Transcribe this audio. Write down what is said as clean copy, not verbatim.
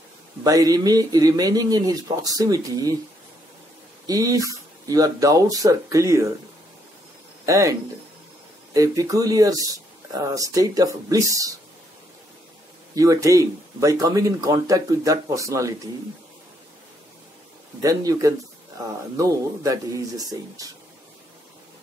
By remaining in his proximity, if your doubts are cleared and a peculiar state of bliss you attain by coming in contact with that personality, then you can know that he is a saint.